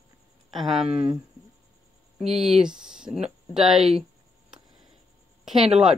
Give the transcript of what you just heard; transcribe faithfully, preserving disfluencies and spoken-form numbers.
Um, New Year's Day candlelight.